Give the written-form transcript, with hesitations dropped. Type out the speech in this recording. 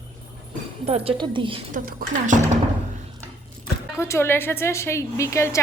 দরজাটা দিই, ততক্ষণ আসবো। দেখো চলে এসেছে সেই বিকেল।